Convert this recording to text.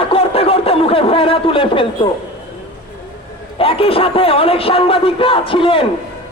করতে করতে মুখে ফেনা তুলে ফেলতো। একই সাথে অনেক সাংবাদিকরা ছিলেন।